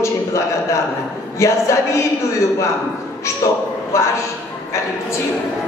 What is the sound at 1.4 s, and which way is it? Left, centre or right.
Speech, left.